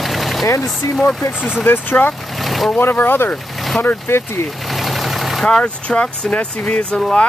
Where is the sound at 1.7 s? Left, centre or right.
Left.